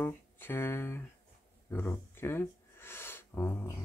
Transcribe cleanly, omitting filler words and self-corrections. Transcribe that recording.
이렇게.